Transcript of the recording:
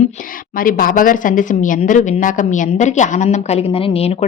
మరి బాబాగారి సందేశం మీ అందరూ విన్నాక మీ అందరికీ ఆనందం కలిగిందని నేను కూడా.